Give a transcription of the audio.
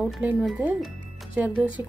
Outline வந்து ஜர்தோசி.